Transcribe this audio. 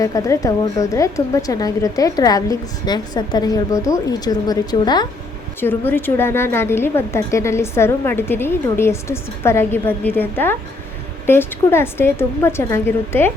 ಬೇಕಾದರೆ ತೊಗೊಂಡೋದ್ರೆ ತುಂಬ ಚೆನ್ನಾಗಿರುತ್ತೆ. ಟ್ರಾವೆಲಿಂಗ್ ಸ್ನ್ಯಾಕ್ಸ್ ಅಂತಲೇ ಹೇಳ್ಬೋದು ಈ ಚುರುಮುರಿ ಚೂಡ. ಚುರುಮುರಿ ಚೂಡಾನ ನಾನಿಲ್ಲಿ ಒಂದು ತಟ್ಟೆನಲ್ಲಿ ಸರ್ವ್ ಮಾಡಿದ್ದೀನಿ. ನೋಡಿ ಎಷ್ಟು ಸೂಪರಾಗಿ ಬಂದಿದೆ ಅಂತ. ಟೇಸ್ಟ್ ಕೂಡ ಅಷ್ಟೇ ತುಂಬ ಚೆನ್ನಾಗಿರುತ್ತೆ.